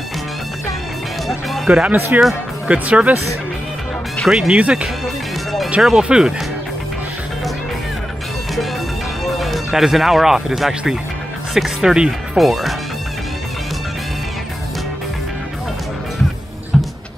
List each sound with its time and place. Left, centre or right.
1.2 s music: centre
2.1 s speech: right
2.7 s speech: centre
4.3 s speech: centre
4.6 s speech: right
5.8 s speech: centre
9.2 s speech: centre
16.7 s vehicle: centre